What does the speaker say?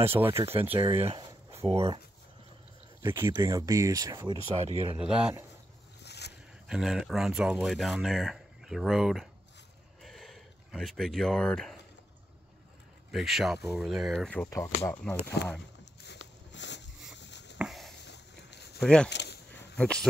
Nice electric fence area for the keeping of bees if we decide to get into that. And then it runs all the way down there to the road. Nice big yard. Big shop over there, which we'll talk about another time. But yeah, let's